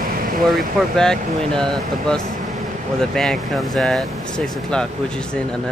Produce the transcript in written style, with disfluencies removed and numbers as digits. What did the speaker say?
We'll report back when the bus or the van comes at 6 o'clock, which is in another.